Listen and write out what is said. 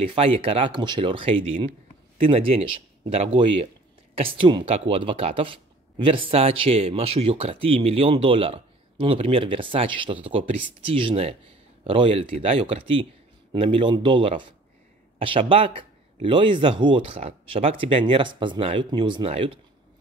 חליפה יקרה כמו של עורכי דין, ты наденешь дорогой костюм, как у адвокатов, Версаче, משהו יוקרתי, מיליון דולר. Ну, например, Версаче, что-то такое престижное, роялти, да, יוקרתי, на $1 000 000. השב"כ לא יזהו אותך, Шабак тебя не распознают, не узнают.